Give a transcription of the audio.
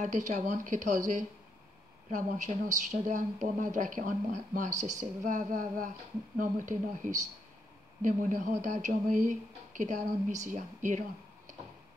مرد جوان که تازه روانشناس شدن با مدرک آن مؤسسه و و و نامتناهی است. نمونه ها در جامعه که در آن میزیم، ایران.